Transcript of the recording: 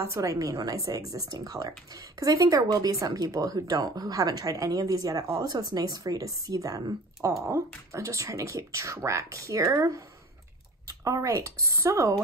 That's what I mean when I say existing color. Because I think there will be some people who haven't tried any of these yet at all. So it's nice for you to see them all. I'm just trying to keep track here. All right, so